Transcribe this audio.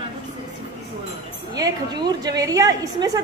ये खजूर जवेरिया, इसमें से।